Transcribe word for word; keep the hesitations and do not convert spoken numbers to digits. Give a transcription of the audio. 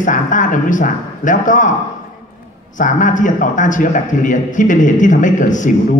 สารต้านอนุมูลอิสระแล้วก็ สามารถที่จะต่อต้านเชื้อแบคทีเรียที่เป็นเหตุที่ทำให้เกิดสิวด้วย